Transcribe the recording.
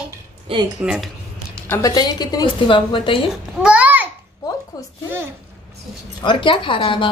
एक मिनट, अब बताइए कितनी खुश थी बाबू, बताइए। बहुत बहुत खुश थी। और क्या खा रहा है बाबू?